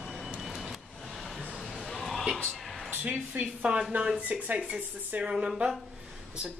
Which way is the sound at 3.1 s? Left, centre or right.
Right.